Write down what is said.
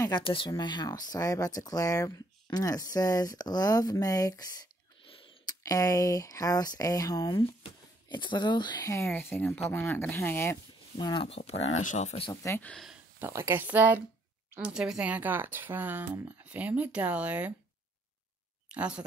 I got this for my house. Sorry about the glare. And it says, love makes a house a home. It's a little hanger thing. I'm probably not going to hang it. I'm going to put it on a shelf or something. But like I said, that's everything I got from Family Dollar. I also